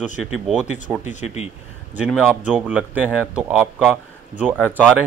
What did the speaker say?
जो सिटी बहुत ही छोटी सिटी जिनमें आप जॉब लगते हैं तो आपका जो HRA।